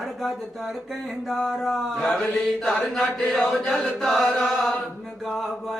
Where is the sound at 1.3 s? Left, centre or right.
Centre.